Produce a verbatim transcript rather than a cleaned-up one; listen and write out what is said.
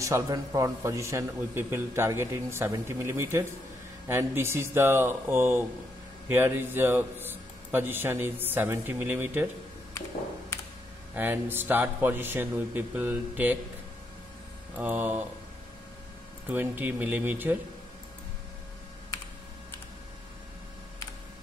Solvent front position we people target in seventy millimeters, and this is the uh, here is uh, position is seventy millimeter, and start position we people take uh, twenty millimeter.